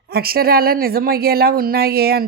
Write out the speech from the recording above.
అక్షరాల నిజమయ్యేలా ఉన్నాయే.